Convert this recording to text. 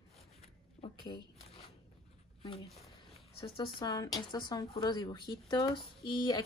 Ok, muy bien. Estos son puros dibujitos y aquí.